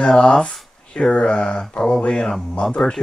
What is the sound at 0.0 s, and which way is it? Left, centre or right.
Speech, centre.